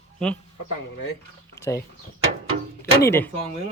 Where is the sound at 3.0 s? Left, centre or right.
Centre.